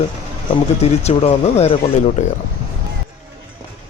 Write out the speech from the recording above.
നമുക്ക് തിരിച്ചിവിടെ വന്ന് നേരെ പള്ളിയിലോട്ട് കയറാം.